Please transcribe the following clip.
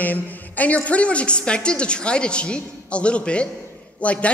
And you're pretty much expected to try to cheat a little bit. Like, that.